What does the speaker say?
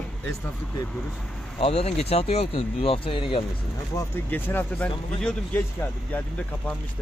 Esnaflık da yapıyoruz. Abi zaten geçen hafta yoktunuz. Bu hafta yeni gelmişsiniz. Ya bu hafta, geçen hafta ben biliyordum, geç geldim. Geldiğimde kapanmıştı.